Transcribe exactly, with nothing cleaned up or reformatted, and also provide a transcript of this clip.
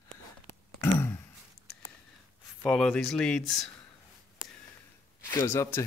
Follow these leads. Goes up to